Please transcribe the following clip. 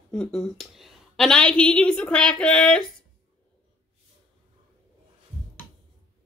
Mm-mm. Anaya, can you give me some crackers?